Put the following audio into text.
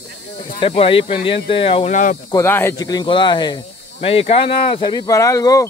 Esté por ahí pendiente a un lado, codaje, chiclín, codaje. Mexicana, serví para algo.